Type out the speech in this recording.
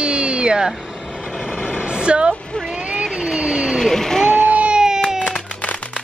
So pretty.